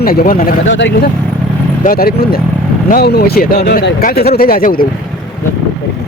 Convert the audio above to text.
નાખજો ફોનમાં. 10 તારીખનું છે. 10 તારીખનું જ ને? 9નું હશે, 10. કાલથી શરૂ થઈ જાય જેવું તેવું.